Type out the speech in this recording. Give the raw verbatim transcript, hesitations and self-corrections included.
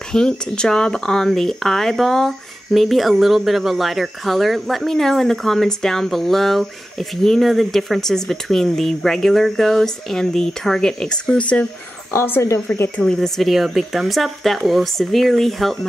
Paint job on the eyeball, maybe a little bit of a lighter color. Let me know in the comments down below if you know the differences between the regular Ghost and the Target exclusive. Also, don't forget to leave this video a big thumbs up. That will severely help my